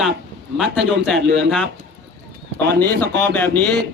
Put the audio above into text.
กับมัธยมแสดเหลืองครับ ตอนนี้สกอร์แบบนี้